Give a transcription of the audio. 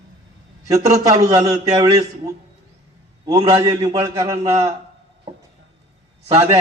क्षेत्र चालू झालं त्यावेळेस ओमराजे निंबाळकरांना साध्या.